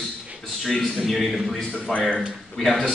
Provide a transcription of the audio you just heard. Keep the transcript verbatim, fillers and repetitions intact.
The streets, the Muni, the police, the fire. We have to.